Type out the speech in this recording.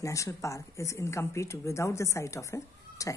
National Park is incomplete without the sight of a tiger.